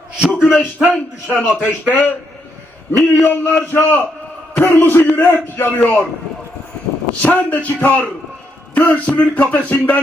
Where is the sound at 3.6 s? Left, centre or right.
Left.